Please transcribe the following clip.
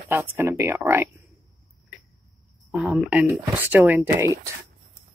That's going to be all right. And still in date.